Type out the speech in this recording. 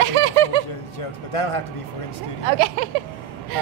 Jokes, but that'll have to be for in studio. Okay.